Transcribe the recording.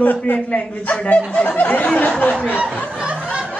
Appropriate language for dining table. Very inappropriate.